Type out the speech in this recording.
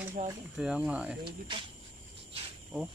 Masyado. Kaya nga eh. Pwede pa. Oh.